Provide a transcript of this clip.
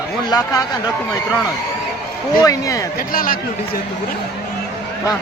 હું લાખા કાકા ને રખુમાઈ ત્રણ જ, કોઈ નહીં. કેટલા લાખનું ડીજે હતું પૂરા? હા.